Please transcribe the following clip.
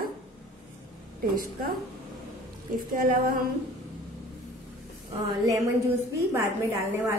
Test का। इसके अलावा हम लेमन जूस भी बाद में डालने वाले।